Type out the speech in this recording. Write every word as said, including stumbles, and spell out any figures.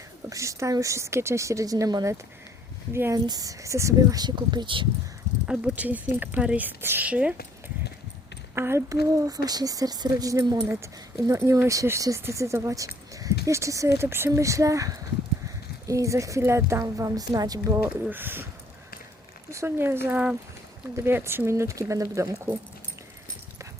Bo przeczytałam już wszystkie części Rodziny Monet, więc chcę sobie właśnie kupić albo Chasing Paris trzy, albo właśnie Serce Rodziny Monet. I no nie mogę się jeszcze zdecydować. Jeszcze sobie to przemyślę i za chwilę dam wam znać, bo już dosłownie za dwie trzy minutki będę w domku.